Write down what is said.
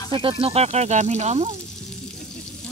Sutot no karkargami no amo.